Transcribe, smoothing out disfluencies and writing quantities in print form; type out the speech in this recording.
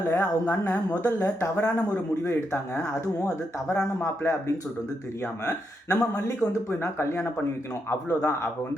அவங்க அண்ணன் முதல்ல தவறான ஒரு முடிவை எடுத்தாங்க. அதுவும் அது தவறான மாப்பிள்ளை அப்படின்னு சொல்லிட்டு வந்து தெரியாம நம்ம மல்லிக்கு வந்து போய்னா கல்யாணம் பண்ணி வைக்கணும், அவ்வளோதான். அவ வந்து